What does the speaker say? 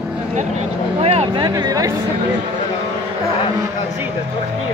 Ajab närvi raisk.